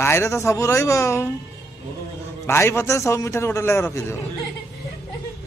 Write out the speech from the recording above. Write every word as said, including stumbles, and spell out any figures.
ଭାଇର ତ ସବୁ ରହିବ ଆଉ। ଭାଇ ପଛରେ ସବୁ ମିଠାରେ ଗୋଟେ ଲେଖା ରଖିଦିଅ।